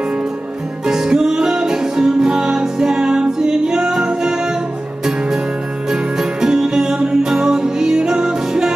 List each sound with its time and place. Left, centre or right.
0.8 s music: centre
5.9 s music: centre